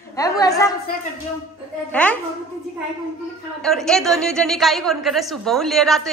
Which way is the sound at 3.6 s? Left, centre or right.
Centre.